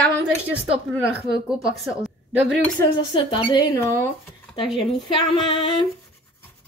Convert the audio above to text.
Já vám to ještě stopnu na chvilku, pak se. Dobrý, už jsem zase tady, no. Takže mícháme.